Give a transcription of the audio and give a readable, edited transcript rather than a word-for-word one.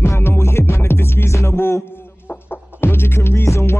Man, and we'll hit man if it's reasonable. Logic and reason.